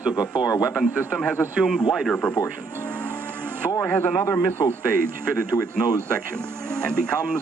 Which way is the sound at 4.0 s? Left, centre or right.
Left.